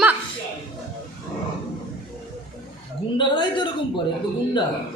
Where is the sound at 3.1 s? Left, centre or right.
Centre.